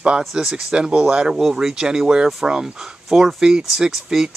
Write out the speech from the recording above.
Spots, this extendable ladder will reach anywhere from 4 feet, 6 feet.